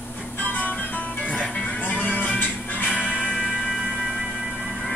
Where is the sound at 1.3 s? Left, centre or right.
Centre.